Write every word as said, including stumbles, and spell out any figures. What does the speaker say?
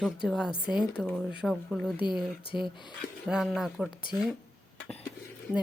সবজিও আছে, তো সবগুলো দিয়ে হচ্ছে রান্না করছি।